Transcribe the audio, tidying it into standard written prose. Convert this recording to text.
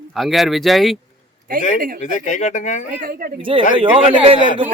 அங்க யார்? விஜய். விஜய், விஜய் கை காட்டுங்க. விஜய் ஏதோ யோக நிலையில இருக்கு.